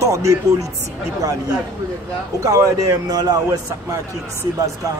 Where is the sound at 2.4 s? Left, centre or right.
Right.